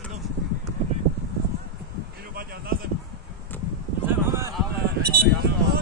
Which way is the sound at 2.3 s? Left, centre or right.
Right.